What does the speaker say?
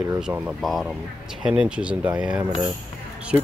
On the bottom, 10 inches in diameter.